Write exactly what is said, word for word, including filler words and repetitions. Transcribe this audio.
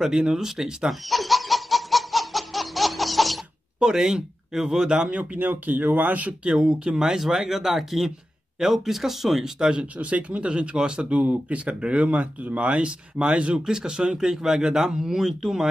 De nenhum dos três, tá? Porém, eu vou dar a minha opinião aqui. Eu acho que o que mais vai agradar aqui é o Crisca Sonhos, tá, gente? Eu sei que muita gente gosta do Crisca Drama e tudo mais, mas o Crisca Sonhos eu creio que vai agradar muito mais.